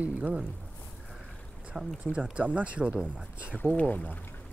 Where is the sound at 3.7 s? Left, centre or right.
Left.